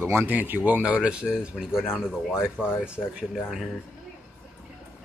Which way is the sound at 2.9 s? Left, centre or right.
Centre.